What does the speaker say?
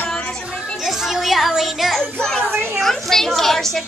Celia Alina. I'm thinking.